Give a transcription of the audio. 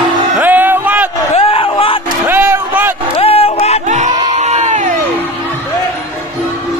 Hebat, hebat, hebat, hebat.